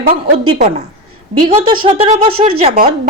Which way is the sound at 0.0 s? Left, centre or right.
Right.